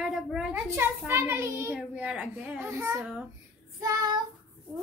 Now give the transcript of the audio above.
The Branches family. Here we are again. So.